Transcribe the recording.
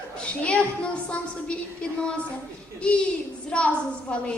Чихнув сам собі під носа і зразу звалив.